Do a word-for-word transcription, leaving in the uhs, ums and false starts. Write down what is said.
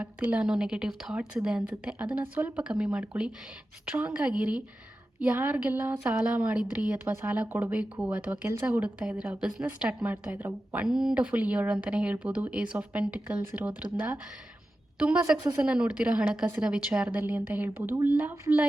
ಆಗ್ತಿಲ್ಲ ಅನ್ನೋ negative thoughts ಇದೆ ಅನಿಸುತ್ತೆ. ಅದನ್ನು ಸ್ವಲ್ಪ ಕಮ್ಮಿ ಮಾಡ್ಕೊಳ್ಳಿ, ಸ್ಟ್ರಾಂಗ್ ಆಗಿರಿ. ಯಾರಿಗೆಲ್ಲ ಸಾಲ ಮಾಡಿದ್ರಿ ಅಥವಾ ಸಾಲ ಕೊಡಬೇಕು ಅಥವಾ ಕೆಲಸ ಹುಡುಕ್ತಾ ಇದ್ದೀರಾ, ಬಿಸ್ನೆಸ್ ಸ್ಟಾರ್ಟ್ ಮಾಡ್ತಾ ಇದ್ದೀರಾ, ವಂಡರ್ಫುಲ್ ಇಯರ್ ಅಂತಲೇ ಹೇಳ್ಬೋದು. ಏಸ್ ಆಫ್ ಪೆಂಟಿಕಲ್ಸ್ ಇರೋದ್ರಿಂದ ತುಂಬ ಸಕ್ಸಸ್ಸನ್ನು ನೋಡ್ತೀರಾ ಹಣಕಾಸಿನ ವಿಚಾರದಲ್ಲಿ ಅಂತ ಹೇಳ್ಬೋದು. Love life.